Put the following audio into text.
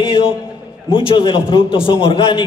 Muchos de los productos son orgánicos.